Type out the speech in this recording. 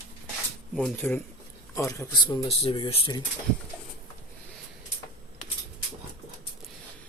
Monitörün arka kısmını da size bir göstereyim.